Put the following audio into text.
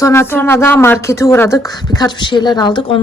Sonra da markete uğradık. Birkaç bir şeyler aldık.